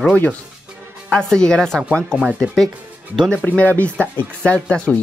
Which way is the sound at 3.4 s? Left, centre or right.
Left.